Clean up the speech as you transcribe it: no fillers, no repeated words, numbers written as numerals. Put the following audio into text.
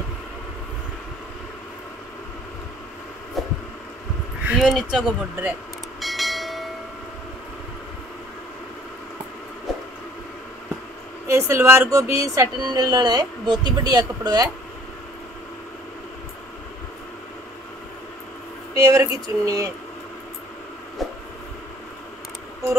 यो नीचे को बॉर्डर है। ये सलवार को भी सैटिन मिलना है, बहुत ही बढ़िया कपड़ो है। पेवर की चुन्नी है। पूरा।